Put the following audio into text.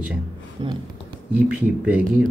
이제 네. 2P 빼기.